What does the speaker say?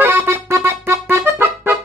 (no speech)